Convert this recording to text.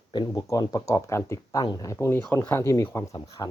เป็นอุปกรณ์ประกอบการติดตั้งนะพวกนี้ค่อนข้างที่มีความสำคัญ